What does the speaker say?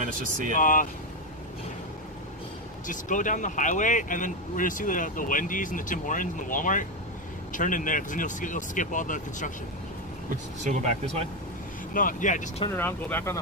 Us just see it. Just go down the highway, and then we're gonna see the Wendy's and the Tim Hortons and the Walmart. Turn in there, because then you'll skip all the construction. So go back this way? No, yeah, just turn around, go back on the